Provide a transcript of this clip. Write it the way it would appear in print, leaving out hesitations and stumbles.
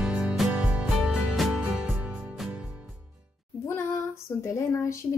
Bună, sunt Elena și bine